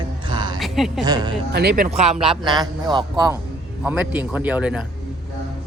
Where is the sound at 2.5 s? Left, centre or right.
Centre.